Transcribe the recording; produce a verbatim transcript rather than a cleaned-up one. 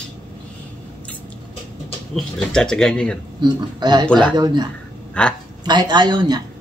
Nagtsatsaga niya yan. Mm. Kaya Pula. Ayaw niya. Ha? Kahit ayaw niya.